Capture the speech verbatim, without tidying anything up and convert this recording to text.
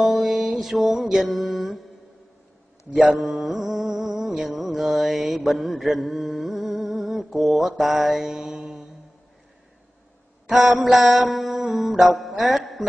Xuống dinh dần những người bệnh rình của tài, tham lam độc ác.